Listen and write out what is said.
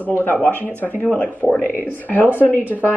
Without washing it, so I think I went like 4 days. I also need to find